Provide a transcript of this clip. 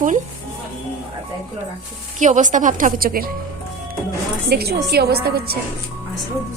ফুল কি অবস্থা ভাব ঠাকুর চোখের, দেখছো কি অবস্থা করছে।